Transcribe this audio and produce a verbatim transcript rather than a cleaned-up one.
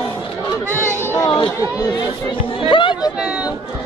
Oh.